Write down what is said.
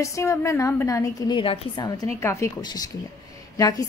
Industry में अपना नाम बनाने के लिए राखी सावंत ने काफी कोशिश की है। राखी।